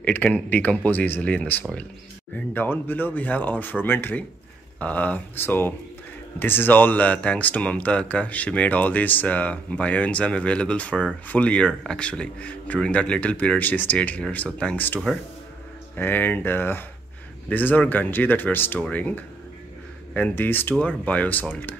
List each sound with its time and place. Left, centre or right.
0.0 s speech: left
2.3 s speech: left
16.0 s speech: left
20.8 s speech: centre